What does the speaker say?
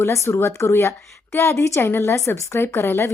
सुरुवात करूया. त्याआधी चॅनलला सबस्क्राईब करायला.